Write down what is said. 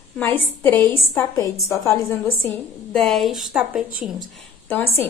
Mais 3 tapetes, totalizando assim 10 tapetinhos. Então, assim,